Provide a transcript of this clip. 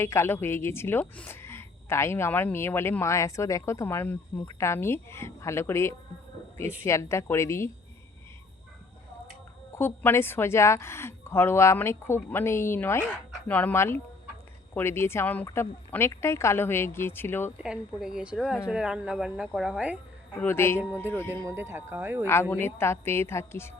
কালো হয়ে গিয়েছিল। তাই আমার মেয়ে বলে, মা এসো দেখো তোমার মুখটা আমি ভালো করে ফেসিয়ালটা করে দিই। খুব মানে সোজা ঘরোয়া, মানে খুব মানে ই নয়, নর্মাল করে দিয়েছে। আমার মুখটা অনেকটাই কালো হয়ে গিয়েছিল, ট্যান পড়ে গিয়েছিল। আসলে রান্না বান্না করা হয় রোদে, মধ্যে, রোদের মধ্যে থাকা হয়, আগুনের তাপে থাকি।